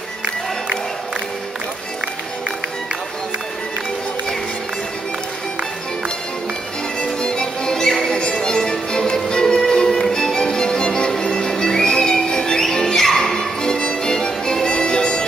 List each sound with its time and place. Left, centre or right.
7.2 s music: centre